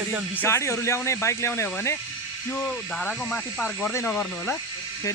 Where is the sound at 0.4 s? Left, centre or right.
Centre.